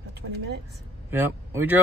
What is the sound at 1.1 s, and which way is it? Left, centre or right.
Speech, centre.